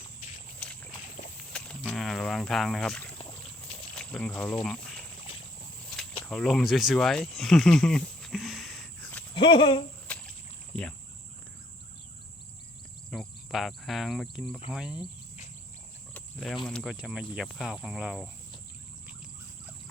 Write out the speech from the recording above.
ระหว่างทางนะครับ เบิ่งเขาล่ม เขาล่มสวยๆ อย่าง นกปากหางมากินบักหอย แล้วมันก็จะมาเหยียบข้าวของเรา